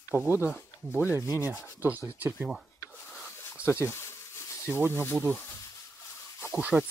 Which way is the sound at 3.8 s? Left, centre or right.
Left.